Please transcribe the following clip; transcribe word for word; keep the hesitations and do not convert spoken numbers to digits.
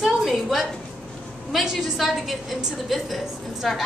Tell me, what made you decide to get into the business and start